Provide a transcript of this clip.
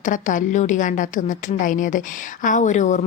തല്ലുകൂടി കണ്ടാ തിന്നിട്ടുണ്ടായിനത്. ആ ഒരു ഓർമ്മ.